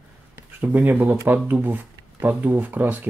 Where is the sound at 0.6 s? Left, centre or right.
Right.